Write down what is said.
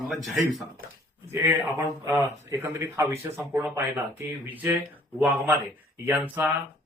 जाहीर सांगतो. जे आपण एकंदरीत हा विषय संपूर्ण पाहिला की विजय वाघमारे यांचा.